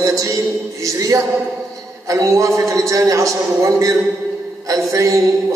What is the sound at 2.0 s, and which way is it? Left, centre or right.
A man's voice, right.